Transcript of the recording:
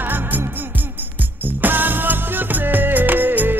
Man, what you say?